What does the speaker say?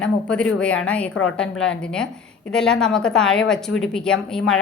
30 രൂപയാണ് ഈ ക്രോട്ടൺ പ്ലാന്റിന്. ഇതെല്ലാം നമുക്ക് താഴെ വച്ച് പിടിപ്പിക്കാം. ഈ മഴ.